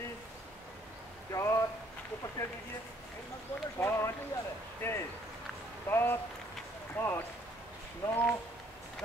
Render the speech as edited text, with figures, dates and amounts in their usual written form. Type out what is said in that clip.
4, ऊपर से दीजिए, 5, 6, 7, 8, 9।